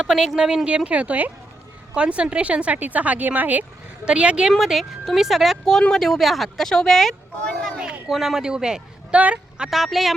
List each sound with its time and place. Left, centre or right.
0.0 s a man's voice: centre
4.5 s speech: centre
7.6 s a sound: centre
8.1 s a man's voice: centre
9.6 s speech: centre